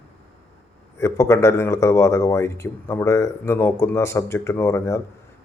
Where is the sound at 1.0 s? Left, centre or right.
Centre.